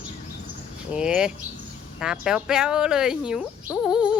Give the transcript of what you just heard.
เอ๊ะ ตาแป๊วๆเลยหิวอู้